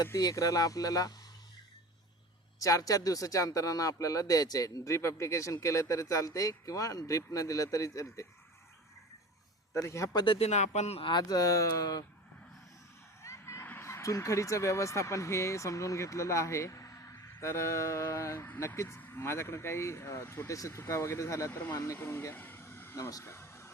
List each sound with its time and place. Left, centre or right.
0.2 s speech: left
2.6 s speech: left
9.7 s speech: left
11.0 s speech: left
13.2 s a sound: left
13.7 s speech: left
18.9 s speech: left
21.9 s a sound: left
23.0 s speech: left
23.2 s a sound: left